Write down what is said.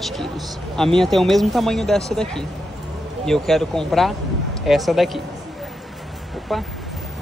Quilos. A minha tem o mesmo tamanho dessa daqui. E eu quero comprar essa daqui. Opa!